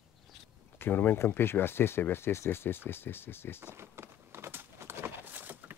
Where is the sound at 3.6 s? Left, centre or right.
Right.